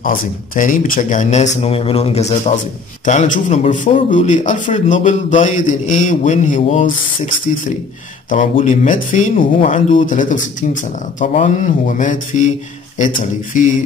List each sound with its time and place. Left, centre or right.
0.0 s speech: left